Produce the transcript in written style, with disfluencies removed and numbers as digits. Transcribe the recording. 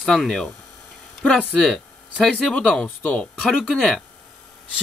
したんだよ。プラス、再生ボタンを押すと、軽くね、